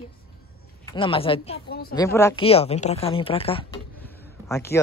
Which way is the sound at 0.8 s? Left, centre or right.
Centre.